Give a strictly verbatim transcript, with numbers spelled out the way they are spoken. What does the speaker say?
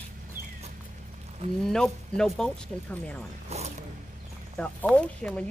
No, no boats can come in on it. The ocean, when you